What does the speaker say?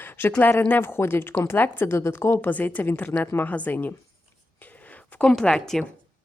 Жиклери не входять в комплект, це додаткова позиція в інтернет-магазині. В комплекті.